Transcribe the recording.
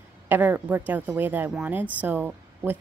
ever worked out the way that I wanted. So with